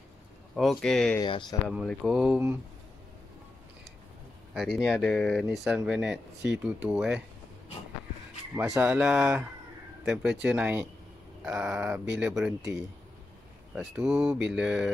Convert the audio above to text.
Okey, assalamualaikum. Hari ni ada Nissan Vanette C22 eh. Masalah temperature naik bila berhenti. Lepas tu bila